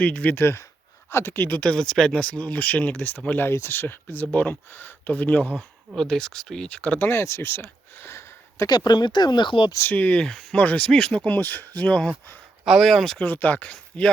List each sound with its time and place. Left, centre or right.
0.0 s speech: centre
1.5 s speech: centre
3.3 s speech: left; by 7.1 s centre
7.1 s speech: left
8.7 s speech: left
9.9 s speech: centre
11.3 s speech: left
12.6 s speech: centre
13.1 s speech: centre